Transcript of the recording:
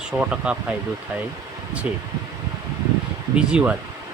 100% ફાયદો થાય છે. બીજી વાત.